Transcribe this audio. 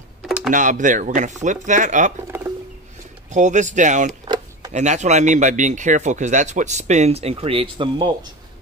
knob there. We're gonna flip that up, pull this down, and that's what I mean by being careful, because that's what spins and creates the mulch.